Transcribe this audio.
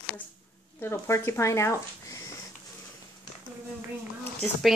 This little porcupine out. What are we gonna bring him out? Just bring.